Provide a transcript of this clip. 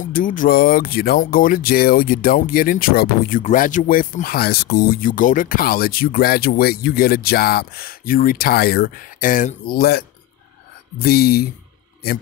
Do drugs, you don't go to jail, you don't get in trouble, you graduate from high school, you go to college, you graduate, you get a job, you retire, and let the